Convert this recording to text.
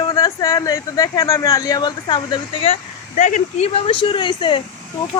কেমন আছেন? এই তো দেখেন আমি আলিয়া বলতেছি আবুধাবি থেকে। দেখেন কিভাবে শুরু হয়েছে। তুফান।